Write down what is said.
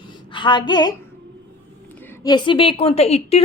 ಹಾಗೆ ಎಸಿಬೇಕು ಅಂತ ಇಟ್ಟಿರೋ.